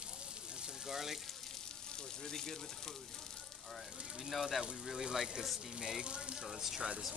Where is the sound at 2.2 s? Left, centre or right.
Centre.